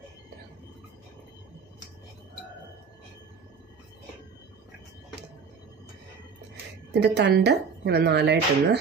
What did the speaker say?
ഇതിന്റെ തണ്ട് ഇങ്ങനെ നാലായിട്ടൊന്ന്